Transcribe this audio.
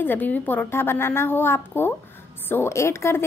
जब भी परोठा बनाना हो आपको। सो ऐड कर।